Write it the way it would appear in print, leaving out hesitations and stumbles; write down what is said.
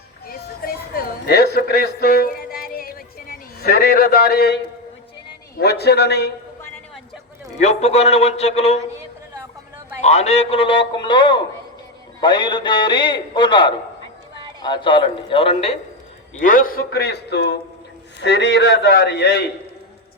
యేసుక్రీస్తు యేసుక్రీస్తు శరీరధారి అయి వచ్చినని శరీరధారి అయి వచ్చినని వచ్చినని ఒప్పుకొనని వంచకులు ఒప్పుకొనని వంచకులు అనేకులు లోకంలో అనేకులు లోకంలో బయలుదేరి ఉన్నారు. అట్టివాడే. చాలండి. ఎవరండి? యేసుక్రీస్తు శరీరధారి అయి.